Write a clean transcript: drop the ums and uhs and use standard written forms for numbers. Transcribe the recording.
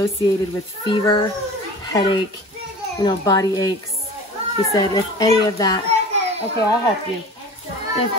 Associated with fever, headache, you know, body aches. He said if any of that, okay, I'll help you. If